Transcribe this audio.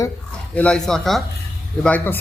LI চাকা। এই বাইকটা।